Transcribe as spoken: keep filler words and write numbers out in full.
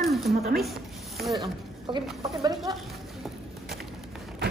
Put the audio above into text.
Tumatamis. Paki, pakibalik nga.